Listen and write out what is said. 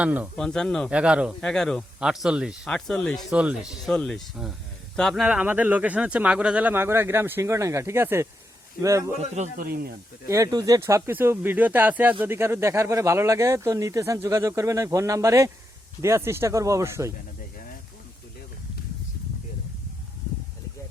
55 11 11 48 48 40 40। হ্যাঁ। তো আপনার আমাদের লোকেশন হচ্ছে মাগুরা জেলা, মাগুরা গ্রাম, সিংহডাঙ্গা, ঠিক আছে? Union. A to Z সব কিছু ভিডিওতে আছে। আর যদি কারো দেখার পরে ভালো লাগে তো নিতে চান, যোগাযোগ করবেন ওই ফোন নাম্বারে, দেওয়ার চেষ্টা করবো অবশ্যই।